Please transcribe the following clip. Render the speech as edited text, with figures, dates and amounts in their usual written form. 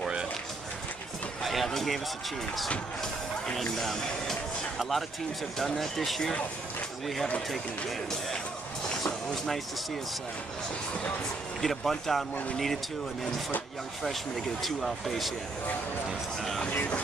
For you. Yeah, they gave us a chance. And a lot of teams have done that this year, and we haven't taken advantage of that. So it was nice to see us get a bunt down when we needed to, and then for that young freshman to get a two-out base hit.